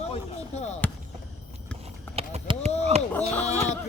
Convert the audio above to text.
좋다. 와.